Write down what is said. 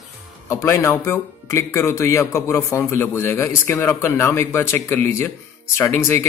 Apply now पे click करो तो ये आपका पूरा form fill up हो जाएगा। इसके अंदर आपका नाम एक बार चेक कर लीजिए, स्टार्टिंग से एक।